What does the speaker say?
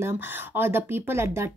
Or the people at that.